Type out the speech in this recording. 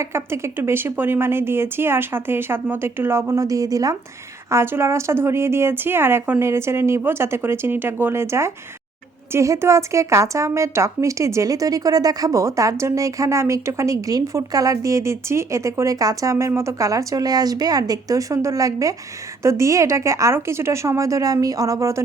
1 cup থেকে একটু বেশি পরিমাণে দিয়েছি, আর সাথে স্বাদ মতো একটু লবণও দিয়ে দিলাম। আর চুলা রাসটা ধরিয়ে দিয়েছি, আর এখন নেড়ে চেড়ে নিব যাতে করে চিনিটা গলে যায়। যেহেতু আজকে কাঁচা আমের টক মিষ্টি জেলি তৈরি করে দেখাবো, তার জন্য এখানে আমি একটুখানি green food colour দিয়ে দিচ্ছি। এতে করে কাঁচা আমের মতো কালার চলে আসবে আর দেখতেও সুন্দর লাগবে। তো দিয়ে এটাকে আরও কিছুটা সময় ধরে আমি অনবরত